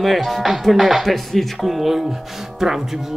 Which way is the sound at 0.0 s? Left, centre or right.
Centre.